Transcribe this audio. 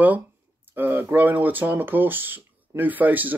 Well, growing all the time, of course. New faces.